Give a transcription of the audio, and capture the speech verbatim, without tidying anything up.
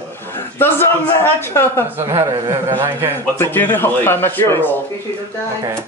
Doesn't matter! Doesn't matter, they're, they're nine K. Beginning of climax phase. Hero roll. Okay.